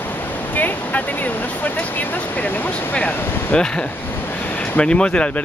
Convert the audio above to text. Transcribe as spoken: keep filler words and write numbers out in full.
Que ha tenido unos fuertes vientos, pero lo hemos superado. Venimos del albergue.